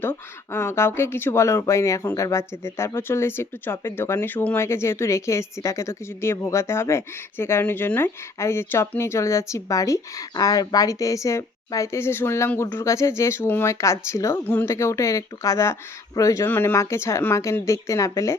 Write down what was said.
তো কাউকে কিছু বলার উপায় নেই এখনকার বাচ্চাদের। তারপর চলে এসেছি একটু চপের দোকানে। শুভময়কে যেহেতু রেখে এসেছি, তাকে তো কিছু দিয়ে ভোগাতে হবে, সে কারণের জন্যই। আর এই যে চপ নিয়ে চলে যাচ্ছি বাড়ি। আর বাড়িতে এসে শুনলাম গুড্ডুর কাছে যে শুভময় কাঁদছিল। ঘুম থেকে উঠে এর একটু কাঁদা প্রয়োজন, মানে মাকে দেখতে না পেলে।